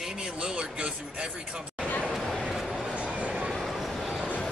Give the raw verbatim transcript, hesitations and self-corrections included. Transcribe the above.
Damian Lillard go through every company.